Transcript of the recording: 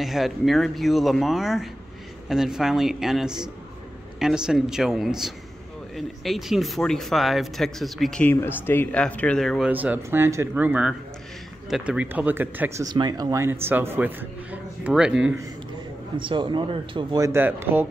They had Mirabeau Lamar, and then finally Anison Jones. In 1845, Texas became a state after there was a planted rumor that the Republic of Texas might align itself with Britain. And so in order to avoid that, Polk